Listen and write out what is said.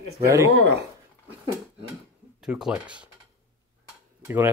Ready? Oil. 2 clicks. You're going to